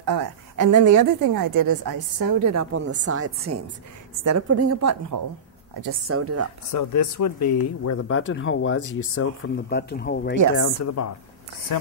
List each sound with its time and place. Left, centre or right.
0.0 s a sound: right
0.9 s a woman's voice: right
6.7 s speech: left